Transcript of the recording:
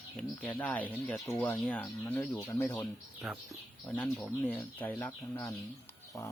เห็นแก่ได้ เห็นแก่ตัวเงี้ยมันก็อยู่กันไม่ทน ครับ เพราะฉะนั้นผมเนี่ยใจรักทางด้านความ